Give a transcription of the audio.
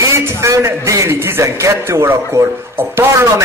Hétfőn déli 12 órakor a parlament.